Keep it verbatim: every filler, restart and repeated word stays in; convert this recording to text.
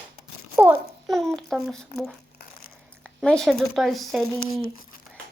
О, Мартануса був. Ми ще до тої серії.